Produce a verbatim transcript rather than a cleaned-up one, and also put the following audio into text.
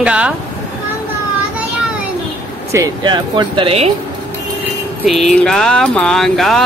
மாங்காய். சரி, போட்டு தரேன். தேங்காய், மாங்காய்.